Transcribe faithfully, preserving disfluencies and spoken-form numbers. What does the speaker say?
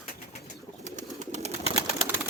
(no speech)